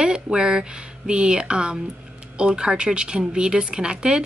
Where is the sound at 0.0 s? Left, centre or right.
Right.